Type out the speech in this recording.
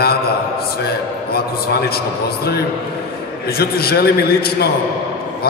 Da sve ovako zvanično pozdravim. Međutim, želim i lično.